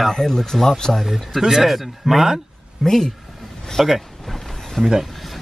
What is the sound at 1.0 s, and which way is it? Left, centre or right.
Speech, centre.